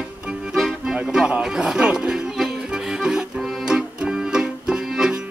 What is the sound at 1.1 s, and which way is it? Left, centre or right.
Music, centre.